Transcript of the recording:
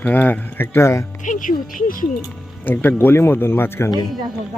হ্যাঁ, একটা Thank you, thank you. একটা গলি মতন মাঝখান দিয়ে।